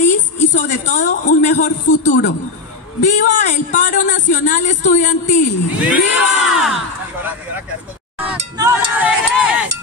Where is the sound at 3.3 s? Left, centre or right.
Centre.